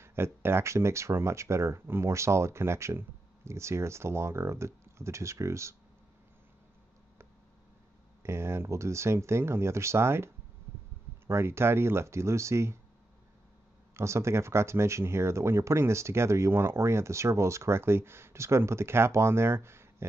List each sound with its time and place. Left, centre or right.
0.0 s speech: right
8.2 s speech: right
13.9 s speech: right